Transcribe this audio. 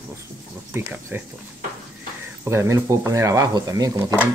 Los pickups estos. Porque también los puedo poner abajo también, como tienen.